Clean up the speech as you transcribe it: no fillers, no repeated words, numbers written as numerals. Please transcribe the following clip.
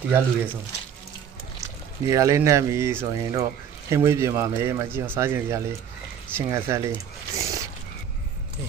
ဒီကလူတွေဆို နေရာလေးနှံ့ပြီဆိုရင်တော့ ဟင်းမွေးပြင်ပါမယ်။ မကြည့်အောင် စားခြင်းစရာလေး ရှင်ငါဆက်လေး။